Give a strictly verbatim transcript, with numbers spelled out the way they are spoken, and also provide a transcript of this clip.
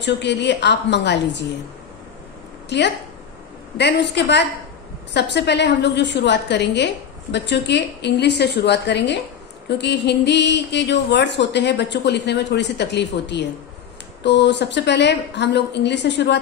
बच्चों के लिए आप मंगा लीजिए। क्लियर? Then उसके बाद सबसे पहले हम लोग जो शुरुआत करेंगे, बच्चों के इंग्लिश से शुरुआत करेंगे, क्योंकि हिंदी के जो वर्ड्स होते हैं बच्चों को लिखने में थोड़ी सी तकलीफ होती है। तो सबसे पहले हम लोग इंग्लिश से शुरुआत।